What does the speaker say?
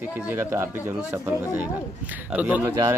कीजिएगा तो आप भी जरूर सफल हो जाएगा। अभी हम लोग जा रहे।